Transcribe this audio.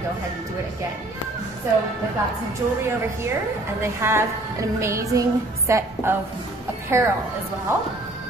Go ahead and do it again. So they've got some jewelry over here, and they have an amazing set of apparel as well.